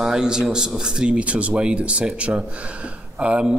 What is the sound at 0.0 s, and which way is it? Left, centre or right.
A man's voice, centre.